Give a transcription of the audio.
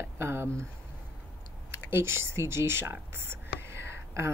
HCG shots.